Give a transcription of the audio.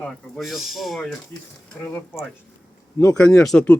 Так, обов'язково якийсь прилипач. Ну, звісно, тут.